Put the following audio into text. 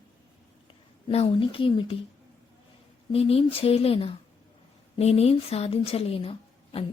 నా ఉనికి ఏమిటి? నేనేం చేయలేనా? నేనేం సాధించలేనా అని.